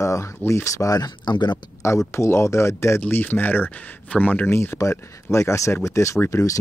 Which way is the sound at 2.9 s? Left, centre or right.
Left.